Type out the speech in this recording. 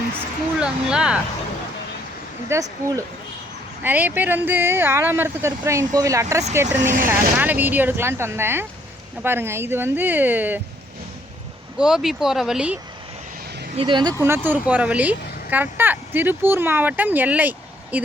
ஸ்கூலுங்களா? இதுதான் ஸ்கூலு. நிறைய பேர் வந்து ஆலாமரத்து கருப்பராயன் கோவில் அட்ரஸ் கேட்டிருந்தீங்களா, அதனால் வீடியோ எடுக்கலான்ட்டு வந்தேன். இங்க பாருங்கள், இது வந்து கோபி போகிற வழி, இது வந்து குன்னத்தூர் போகிற வழி. கரெக்டாக திருப்பூர் மாவட்டம் எல்லை. இது.